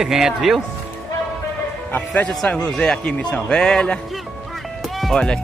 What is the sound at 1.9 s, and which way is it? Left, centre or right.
Speech, left.